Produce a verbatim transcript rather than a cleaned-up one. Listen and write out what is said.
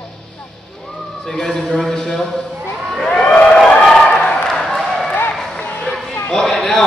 So you guys enjoying the show? Okay, now.